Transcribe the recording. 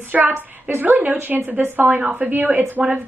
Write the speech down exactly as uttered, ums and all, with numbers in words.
Straps. There's really no chance of this falling off of you. It's one of